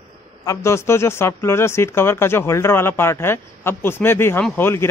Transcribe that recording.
अब दोस्तों जो soft closure seat cover का जो होल्डर वाला पार्ट है, अब उसमें भी हम होल।